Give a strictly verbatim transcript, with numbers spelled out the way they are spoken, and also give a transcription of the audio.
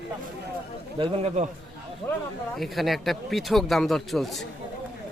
দেখবেন কত? এখানে একটা পৃথক দাম দর চলছে।